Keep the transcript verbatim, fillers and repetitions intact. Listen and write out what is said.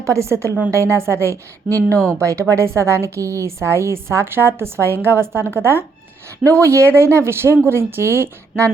పరిస్థితుల నుండైనా సరే నిన్ను బయటపడేసేదానికి ఈ సాయి సాక్షాత్ స్వయంగా వస్తాను కదా. నువ్వు ఏదైనా విషయం గురించి నన్ను.